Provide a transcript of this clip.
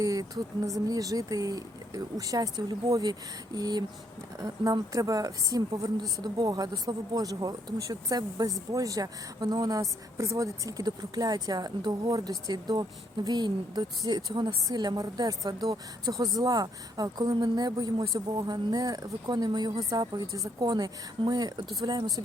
Тут на землі жити у щасті, у любові, і нам треба всім повернутися до Бога, до Слова Божого, тому що це безбожжя, воно нас призводить тільки до прокляття, до гордості, до війн, до цього насилля, мародерства, до цього зла. Коли ми не боїмося Бога, не виконуємо Його заповіді, закони, ми дозволяємо собі.